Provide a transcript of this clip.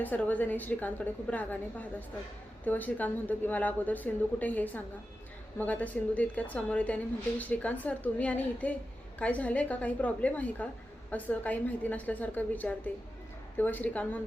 सर्वजणी श्रीकांतकडे खूप रागाने पाहत असतात. तेव्हा श्रीकांत म्हणतो की मला अगोदर सिंधू कुठे हे सांगा. मग आता सिंधू तितक्यात समोर येते आणि म्हणते की श्रीकांत सर, तुम्ही आणि इथे काय झालं आहे का? काही प्रॉब्लेम आहे का? असं काही माहिती नसल्यासारखं विचारते. तेव्हा श्रीकांत म्हणतो.